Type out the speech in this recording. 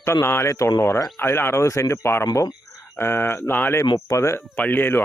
4.90, അതിൽ 60 സെൻറ്റ് പറമ്പും 4.30 പള്ളിയിലുമാണ്.